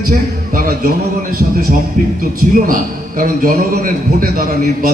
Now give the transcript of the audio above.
তারা জনগণের সাথে সম্পৃক্ত ছিল না, কারণ জনগণের ভোটে তারা নির্বাচন।